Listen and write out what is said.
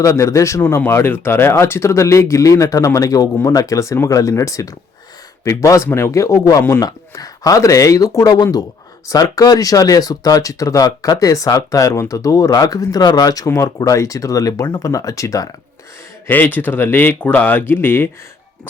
ನಿರ್ದೇಶನವನ್ನು ಮಾಡಿರ್ತಾರೆ. ಆ ಚಿತ್ರದಲ್ಲಿ ಗಿಲ್ಲಿ ನಟನ ಮನೆಗೆ ಹೋಗುವ ಮುನ್ನ ಕೆಲ ಸಿನಿಮಾಗಳಲ್ಲಿ ನಟಿಸಿದ್ರು, ಬಿಗ್ ಬಾಸ್ ಮನೆಗೆ ಹೋಗುವ ಮುನ್ನ. ಆದರೆ ಇದು ಕೂಡ ಒಂದು ಸರ್ಕಾರಿ ಶಾಲೆಯ ಸುತ್ತ ಚಿತ್ರದ ಕತೆ ಸಾಗ್ತಾ ಇರುವಂಥದ್ದು. ರಾಘವೇಂದ್ರ ರಾಜ್ಕುಮಾರ್ ಕೂಡ ಈ ಚಿತ್ರದಲ್ಲಿ ಬಣ್ಣವನ್ನು ಹಚ್ಚಿದ್ದಾರೆ. ಈ ಚಿತ್ರದಲ್ಲಿ ಕೂಡ ಗಿಲ್ಲಿ.